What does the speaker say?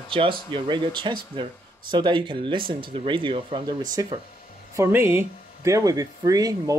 Adjust your radio transmitter so that you can listen to the radio from the receiver. For me, there will be three.